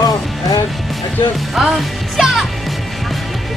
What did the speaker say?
And action. Ah, siap.